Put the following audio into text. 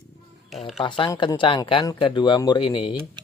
Pasang kencangkan kedua mur ini.